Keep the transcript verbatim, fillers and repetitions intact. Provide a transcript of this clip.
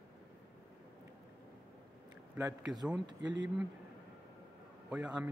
Bleibt gesund, ihr Lieben. Euer Armin.